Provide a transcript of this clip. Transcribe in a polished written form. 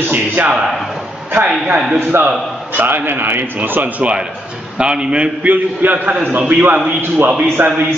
写下来看一看，你就知道答案在哪里，怎么算出来的。然后你们不要看那什么 V1、V2 啊、V3、V。